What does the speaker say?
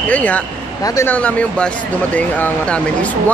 Yun nga, nantay na lang namin yung bus dumating. Ang namin is